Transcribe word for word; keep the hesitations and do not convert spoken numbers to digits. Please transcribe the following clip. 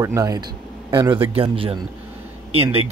Fortnite, Enter the Gungeon in the